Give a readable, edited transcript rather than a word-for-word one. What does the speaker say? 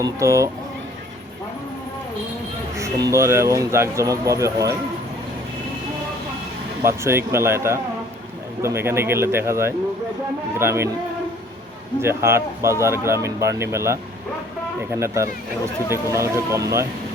অত্যন্ত সুন্দর এবং জাঁকজমকভাবে হয় বাৎসরিক মেলা এটা। একদম এখানে গেলে দেখা যায় গ্রামীণ যে হাট বাজার, গ্রামীণ বার্নি মেলা, এখানে তার উপস্থিতি কোনো অংশে কম নয়।